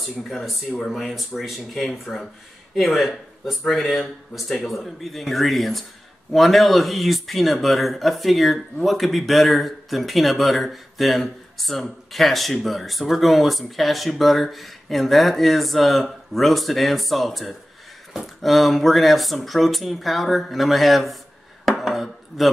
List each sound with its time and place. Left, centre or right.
0.0 s speech: centre
21.6 s chopping: centre